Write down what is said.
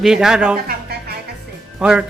Be that จะทำคล้ายๆคาสเซ็ต Or.